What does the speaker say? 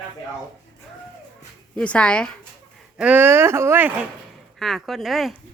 อยู่ไส เออ โอ้ย หาคนเอ้ย